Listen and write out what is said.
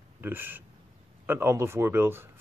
Dus een ander voorbeeld.